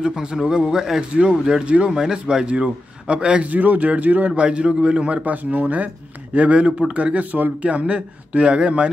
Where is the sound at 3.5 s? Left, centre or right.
Right.